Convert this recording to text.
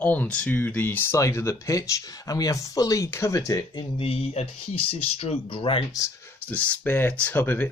Onto the side of the pitch, and we have fully covered it in the adhesive stroke grout, the spare tub of it.